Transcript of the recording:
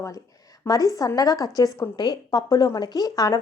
మరీ సన్నగా కట్ చేసుకుంటే పప్పులో మనకి.